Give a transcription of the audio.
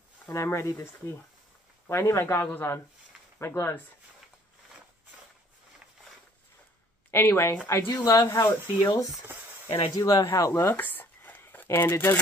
And I'm ready to ski. Well, I need my goggles on, my gloves. Anyway, I do love how it feels, and I do love how it looks, and it does.